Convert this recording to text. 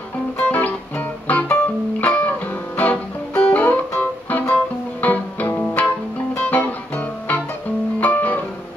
(no speech)